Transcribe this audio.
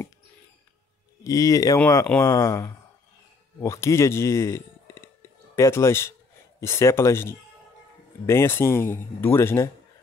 E é uma orquídea de pétalas e sépalas bem assim duras, né?